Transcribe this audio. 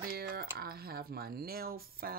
There I have my nail file.